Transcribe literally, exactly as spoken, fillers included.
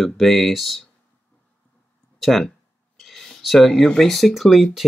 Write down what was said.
Base ten. So you basically